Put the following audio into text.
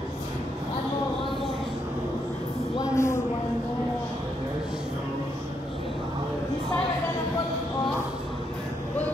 One more, one more. One more, one more. This time I'm gonna put it on.